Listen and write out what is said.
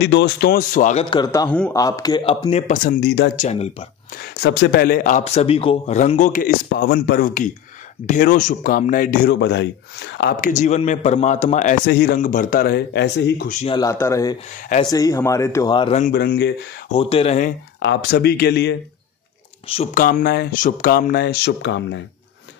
दोस्तों, स्वागत करता हूं आपके अपने पसंदीदा चैनल पर। सबसे पहले आप सभी को रंगों के इस पावन पर्व की ढेरों शुभकामनाएं, ढेरों बधाई। आपके जीवन में परमात्मा ऐसे ही रंग भरता रहे, ऐसे ही खुशियां लाता रहे, ऐसे ही हमारे त्यौहार रंग बिरंगे होते रहें। आप सभी के लिए शुभकामनाएं, शुभकामनाएं, शुभकामनाएं।